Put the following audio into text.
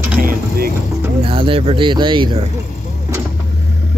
Hand digging. I never did either.